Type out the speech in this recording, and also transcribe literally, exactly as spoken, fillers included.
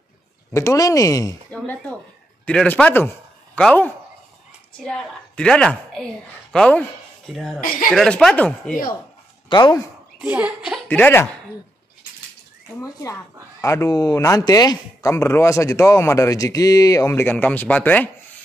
Betul ini? Tidak ada sepatu? Kau? Tidak ada. Tidak ada? Iya. Kau? Tidak ada. Tidak ada sepatu? Iya. Kau? Tidak. Tidak ada? Kamu tidak apa? Aduh, nanti kamu berdoa saja toh, Om ada rezeki, Om belikan kamu sepatu eh.